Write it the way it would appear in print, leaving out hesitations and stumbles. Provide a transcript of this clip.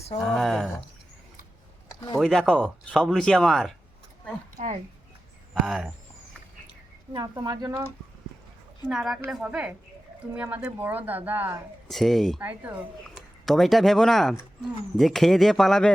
হ্যাঁ, ওই দেখো সব লুচি আমার। হ্যাঁ। হ্যাঁ। না, তোমার জন্য না রাখলে হবে? তুমি আমাদের বড় দাদা। সেই। তাই তো। তবে এটা ভেবো না যে খেয়ে দিয়ে পালাবে।